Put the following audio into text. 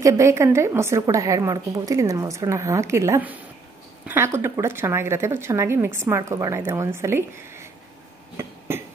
ಈಗ ಬೇಕಂದರೆ ಮೊಸರು ಕೂಡ ಆ್ಯಡ್ ಮಾಡ್ಕೋಬೋದು. ಇಲ್ಲಿ ನಾನು ಮೊಸರನ್ನ ಹಾಕಿಲ್ಲ, ಹಾಕಿದ್ರು ಕೂಡ ಚೆನ್ನಾಗಿರುತ್ತೆ. ಇವಾಗ ಚೆನ್ನಾಗಿ ಮಿಕ್ಸ್ ಮಾಡ್ಕೋಬೋಣ ಇದನ್ನು ಒಂದ್ಸಲಿ.